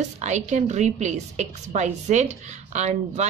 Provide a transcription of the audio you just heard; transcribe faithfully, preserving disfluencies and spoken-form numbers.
I can replace x by z and y.